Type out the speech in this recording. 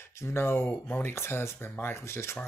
You know, Monique's husband, Mike, was just trying